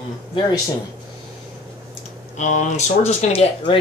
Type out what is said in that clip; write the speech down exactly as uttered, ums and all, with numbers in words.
Very soon. Um, so we're just gonna get right